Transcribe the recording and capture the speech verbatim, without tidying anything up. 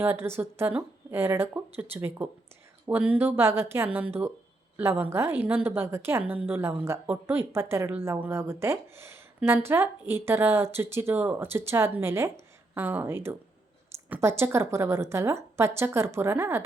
ಅದ್ರ ಸುತ್ತಲೂ ಎರಡಕ್ಕೂ ಚುಚ್ಚಬೇಕು. ಒಂದು ಭಾಗಕ್ಕೆ ಹನ್ನೊಂದು ಲವಂಗ, ಇನ್ನೊಂದು ಭಾಗಕ್ಕೆ ಹನ್ನೊಂದು ಲವಂಗ, ಒಟ್ಟು ಇಪ್ಪತ್ತೆರಡು ಲವಂಗ ಆಗುತ್ತೆ. ನಂತರ ಈ ಥರ ಚುಚ್ಚಿದು ಚುಚ್ಚಾದಮೇಲೆ ಇದು ಪಚ್ಚ ಕರ್ಪೂರ ಬರುತ್ತಲ್ವ, ಪಚ್ಚ ಕರ್ಪೂರನ.